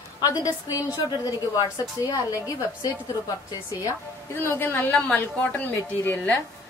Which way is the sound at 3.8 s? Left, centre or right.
Left.